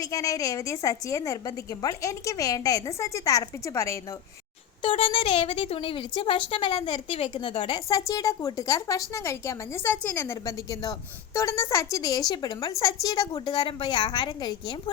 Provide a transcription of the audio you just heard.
കഴിക്കാനായി രേവതി സച്ചിയെ നിർബന്ധിക്കുമ്പോൾ എനിക്ക് വേണ്ട എന്ന് സച്ചി തറപ്പിച്ചു പറയുന്നു. തുടർന്ന് രേവതി തുണി വിരിച്ച് ഭക്ഷണമെല്ലാം നിർത്തി വെക്കുന്നതോടെ സച്ചിയുടെ കൂട്ടുകാർ ഭക്ഷണം കഴിക്കാമെന്ന് സച്ചിനെ നിർബന്ധിക്കുന്നു. തുടർന്ന് സച്ചി ദേഷ്യപ്പെടുമ്പോൾ സച്ചിയുടെ കൂട്ടുകാരൻ പോയി ആഹാരം കഴിക്കുകയും.